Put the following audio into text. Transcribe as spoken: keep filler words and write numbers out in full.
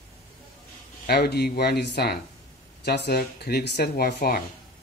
L E D wireless sign. Just click set Wi-Fi.